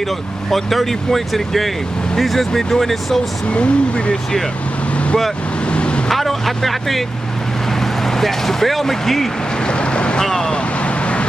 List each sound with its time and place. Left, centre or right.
0.5 s speech: centre
3.4 s speech: left
5.7 s vehicle: left
6.0 s vehicle: centre
8.2 s speech: centre
9.7 s vehicle: left
10.2 s vehicle: centre